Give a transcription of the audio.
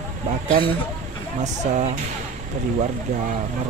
Bahkan massa dari warga.